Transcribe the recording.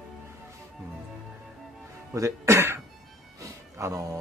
うん。これで、